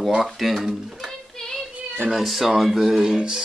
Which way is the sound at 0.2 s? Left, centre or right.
Centre.